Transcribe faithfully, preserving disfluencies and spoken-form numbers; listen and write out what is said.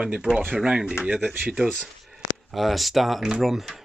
When they brought her round here, that she does uh, start and run.